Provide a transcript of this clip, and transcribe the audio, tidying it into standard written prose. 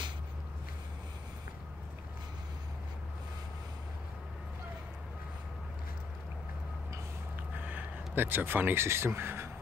That's a funny system.